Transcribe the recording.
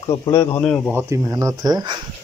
कपड़े धोने में बहुत ही मेहनत है।